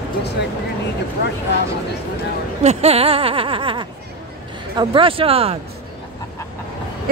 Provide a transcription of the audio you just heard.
Looks like we're gonna need a brush hog on this one, Howard. A brush hog.